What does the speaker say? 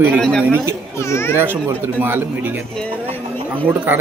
മേടിക്കണം. എനിക്ക് ഒരു രുദ്രാക്ഷം പോലത്തെ ഒരു മാല മേടിക്കാൻ അങ്ങോട്ട് കട.